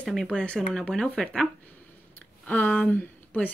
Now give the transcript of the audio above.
También puede ser una buena oferta. Pues.